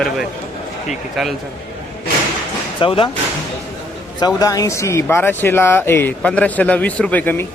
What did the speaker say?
बरोबर, ठीक आहे, चालेल चालेल. 1480, 1200ला, ए 1500ला 20 रुपये कमी.